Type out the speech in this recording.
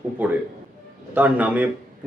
উপরে তার নামে।